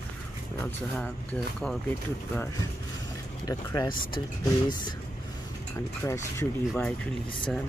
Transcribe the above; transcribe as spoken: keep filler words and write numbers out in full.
We also have the Colgate toothbrush, the Crest toothpaste, and Crest Truly White Releaser.